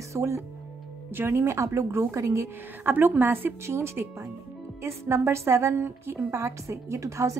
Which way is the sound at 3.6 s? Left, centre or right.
Right.